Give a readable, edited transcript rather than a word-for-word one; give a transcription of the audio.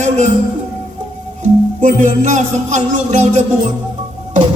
วเลย ว่าเดือนหน้าสำคัญลูกเราจะบวช